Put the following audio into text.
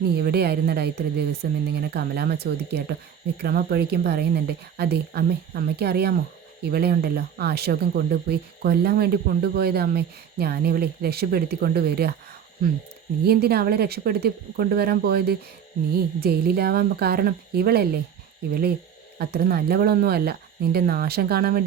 നീ എവിടെയായിരുന്നടാ ഇത്ര ദിവസം എന്നിങ്ങനെ കമലാമ്മ ചോദിക്കുക കേട്ടോ. വിക്രം അപ്പോഴേക്കും പറയുന്നുണ്ട്, അതെ അമ്മേ, അമ്മയ്ക്ക് അറിയാമോ, ഇവളെ ഉണ്ടല്ലോ ആ അശോകൻ കൊണ്ടുപോയി കൊല്ലാൻ വേണ്ടി കൊണ്ടുപോയത് അമ്മേ, ഞാനിവളെ രക്ഷപ്പെടുത്തിക്കൊണ്ട് വരിക. നീ എന്തിനാ അവളെ രക്ഷപ്പെടുത്തി കൊണ്ടുവരാൻ പോയത്? നീ ജയിലിലാവാൻ കാരണം ഇവളല്ലേ. ഇവളെ അത്ര നല്ലവളൊന്നുമല്ല, നിന്റെ നാശം കാണാൻ വേണ്ടി.